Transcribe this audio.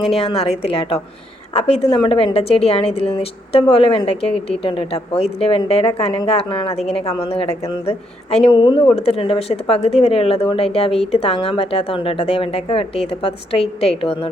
എങ്ങനെയാണെന്ന് അറിയത്തില്ല കേട്ടോ. അപ്പോൾ ഇത് നമ്മുടെ വെണ്ടച്ചെടിയാണ്. ഇതിൽ നിന്ന് ഇഷ്ടം പോലെ വെണ്ടയ്ക്ക കിട്ടിയിട്ടുണ്ട് കേട്ടോ. അപ്പോൾ ഇതിന്റെ വെണ്ടയുടെ കനം കാരണമാണ് അതിങ്ങനെ കമന്ന് കിടക്കുന്നത്. അതിന് ഊന്ന് കൊടുത്തിട്ടുണ്ട്, പക്ഷേ ഇത് പകുതി വരെ ഉള്ളത് കൊണ്ട് അതിന്റെ ആ വെയിറ്റ് താങ്ങാൻ പറ്റാത്തതുകൊണ്ട് കേട്ടോ. അതേ വെണ്ടയ്ക്ക കട്ട് ചെയ്തപ്പോൾ അത് സ്ട്രെയിറ്റ് ആയിട്ട് വന്നു.